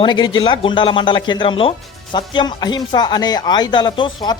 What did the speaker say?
భువనగిరి జిల్లా గుండాల మండల కేంద్రంలో సత్యం, అహింస అనే ఆయుధాలతో.